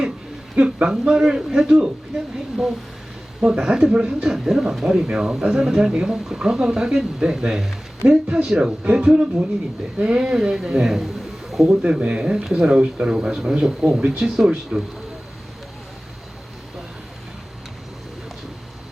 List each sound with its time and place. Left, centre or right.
0.6 s speech: centre
3.4 s a man's voice: centre
11.7 s speech: right